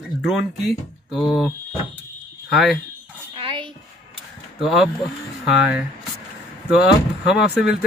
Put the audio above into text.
Drone की। तो हाय। हाय। तो अब हम आपसे मिलते।